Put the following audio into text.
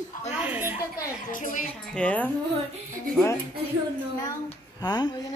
I don't think I'm gonna do this challenge. Yeah? What? I don't know. Huh?